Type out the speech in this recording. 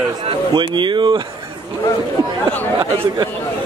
When you... How's it going?